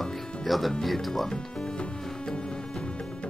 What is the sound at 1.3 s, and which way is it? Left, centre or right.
Music, centre.